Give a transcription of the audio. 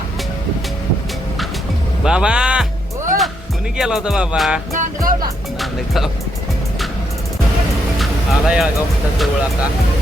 बाबा, कुणी गेला होता बाबा? नांदगावला. नांदगाव. आला येळगाव जवळ आता.